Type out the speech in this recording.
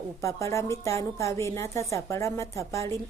upapāramitānubhāvena dasaparamatthapāramī